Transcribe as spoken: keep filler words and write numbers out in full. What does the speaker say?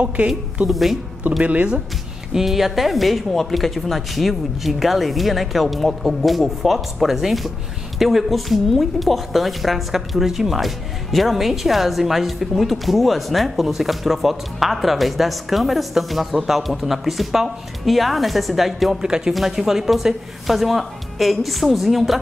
Ok, tudo bem, tudo beleza. E até mesmo o aplicativo nativo de galeria, né, que é o, o Google Fotos, por exemplo, tem um recurso muito importante para as capturas de imagem. Geralmente as imagens ficam muito cruas, né, quando você captura fotos através das câmeras, tanto na frontal quanto na principal, e há necessidade de ter um aplicativo nativo ali para você fazer uma ediçãozinha, um tratamento.